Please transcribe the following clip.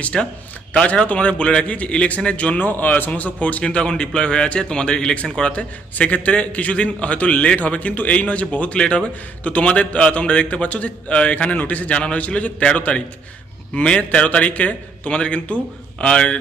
জিনিসটা। তাছাড়াও তোমাদের বলে রাখি যে ইলেকশনের জন্য সমস্ত ফোর্স কিন্তু এখন ডিপ্লয় হয়ে আছে তোমাদের ইলেকশন করাতে। সেক্ষেত্রে কিছুদিন হয়তো লেট হবে, কিন্তু এই নয় যে বহুত লেট হবে। তো তোমরা দেখতে পাচ্ছ যে এখানে নোটিশে জানানো হয়েছিল যে 13 তারিখ, মে 13 তারিখে তোমাদের কিন্তু।